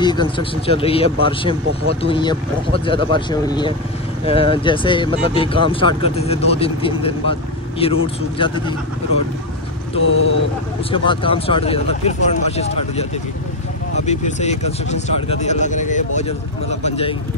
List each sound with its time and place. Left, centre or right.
0.0 s speech: centre
9.9 s speech: left
10.9 s speech: centre
14.0 s speech: left